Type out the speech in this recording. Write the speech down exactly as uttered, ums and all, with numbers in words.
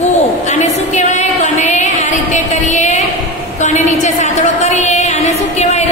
આને શું કહેવાય? કને આ રીતે કરીએ, કને નીચે સાંકડો કરીએ, આને શું કહેવાય?